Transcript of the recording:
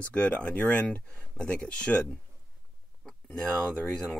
Good on your end. I think it should. Now, the reason